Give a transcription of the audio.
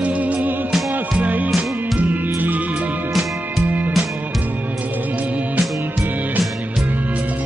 ស្គាល់ស្រីពុំងាក្រអូមទុងជានិមិត្ត។